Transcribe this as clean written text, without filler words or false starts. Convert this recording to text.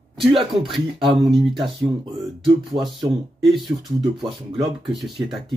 Tu as compris à mon imitation de poisson et surtout de poisson globe que ceci est un.